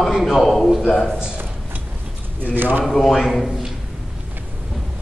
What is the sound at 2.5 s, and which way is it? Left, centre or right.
Speech, right.